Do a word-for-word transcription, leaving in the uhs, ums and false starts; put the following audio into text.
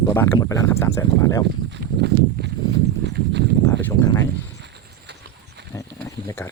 ตัวบ้านก็หมดไปแล้วนะครับสามแสนกว่าบาทแล้ว พาไปชมข้างใน บรรยากาศ